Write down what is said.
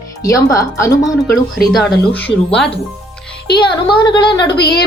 ಎಂಬ ಅನುಮಾನಗಳು ಹರಿದಾಡಲು ಶುರುವಾದವು. ಈ ಅನುಮಾನಗಳ ನಡುವೆಯೇ.